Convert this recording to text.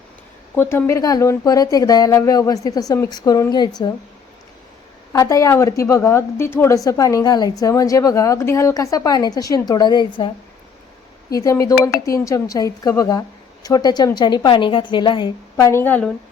कोथिंबीर घालून परत एकदा याला व्यवस्थित असं मिक्स करून घ्यायचं. आता यावरती बघा अगदी थोडंसं पाणी घालायचं, म्हणजे बघा अगदी हलकासा पाण्याचा शिंतोडा द्यायचा. इथं मी 2 ते 3 चमचा इतकं बघा छोट्या चमच्यानी पाणी घातलेलं आहे. पाणी घालून.